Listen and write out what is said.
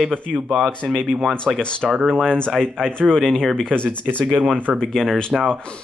a few bucks and maybe wants like a starter lens, I threw it in here because it's a good one for beginners. Now,